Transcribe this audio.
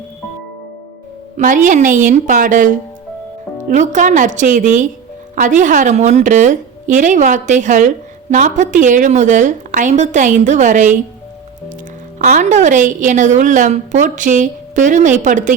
மரியன்னையின் பாடல். லூக்கா நற்செய்தி அதிகாரம் 1, இறை வார்த்தைகள் 47 முதல் 55 வரை. ஆண்டவரை எனது உள்ளம் போற்றி பெருமைப்படுத்துகிறது.